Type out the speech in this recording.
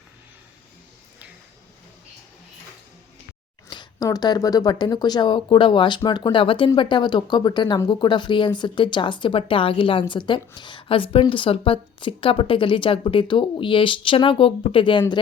ನೋಡ್ತಾ ಇರ್ಬೋದು, ಬಟ್ಟೆನೂ ಕೂಡ ವಾಶ್ ಮಾಡ್ಕೊಂಡು ಅವತ್ತಿನ ಬಟ್ಟೆ ಅವತ್ತು ಒಕ್ಕೊಬಿಟ್ರೆ ನಮಗೂ ಕೂಡ ಫ್ರೀ ಅನಿಸುತ್ತೆ, ಜಾಸ್ತಿ ಬಟ್ಟೆ ಆಗಿಲ್ಲ ಅನಿಸುತ್ತೆ. ಹಸ್ಬೆಂಡ್ ಸ್ವಲ್ಪ ಸಿಕ್ಕಾಪಟ್ಟೆ ಗಲೀಜಾಗ್ಬಿಟ್ಟಿತ್ತು. ಎಷ್ಟು ಚೆನ್ನಾಗಿ ಹೋಗ್ಬಿಟ್ಟಿದೆ ಅಂದರೆ.